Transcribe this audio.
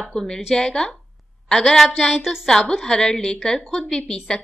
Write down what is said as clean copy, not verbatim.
आपको मिल जाएगा। अगर आप चाहें तो साबुत हरड़ लेकर खुद भी पी सकते।